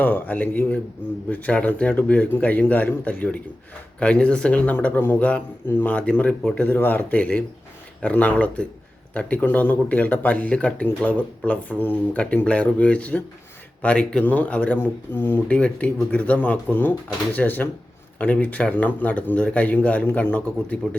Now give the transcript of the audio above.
അല്ലെങ്കിൽ ഭിക്ഷാടനത്തിനായിട്ട് ഉപയോഗിക്കും, കയ്യും കാലും തല്ലി ഓടിക്കും. കഴിഞ്ഞ ദിവസങ്ങളിൽ നമ്മുടെ പ്രമുഖ മാധ്യമം റിപ്പോർട്ട് ചെയ്തൊരു വാർത്തയിൽ എറണാകുളത്ത് തട്ടിക്കൊണ്ടുവന്ന കുട്ടികളുടെ പല്ല് കട്ടിംഗ് പ്ലെയർ ഉപയോഗിച്ച് പറിക്കുന്നു, അവരെ മുടി വെട്ടി വികൃതമാക്കുന്നു. അതിനുശേഷം ആണ് ഭിക്ഷാടനം നടത്തുന്നത്. കയ്യും കാലും കണ്ണൊക്കെ കുത്തിപ്പൊട്ടി.